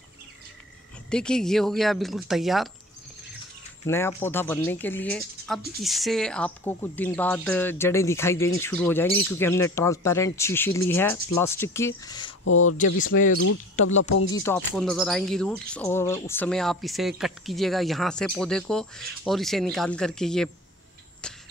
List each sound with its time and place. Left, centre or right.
1.1 s speech: centre
3.8 s speech: centre
12.4 s speech: left
14.3 s speech: centre
21.2 s a sound: centre